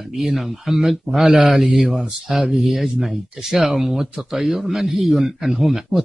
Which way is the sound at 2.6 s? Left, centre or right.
Centre.